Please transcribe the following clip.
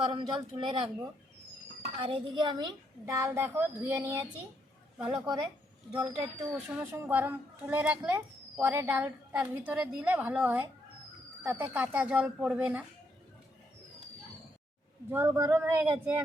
গরম জল তুলে রাখবো। আর এদিকে আমি ডাল দেখো ধুয়ে নিয়েছি ভালো করে। জলটা একটু উষুম উষুম গরম তুলে রাখলে পরে ডাল তার ভিতরে দিলে ভালো হয়, তাতে কাঁচা জল পড়বে না। জল গরম হয়ে গেছে।